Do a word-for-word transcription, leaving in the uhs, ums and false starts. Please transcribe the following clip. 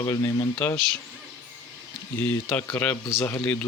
Правильний монтаж. І так РЕБ взагалі.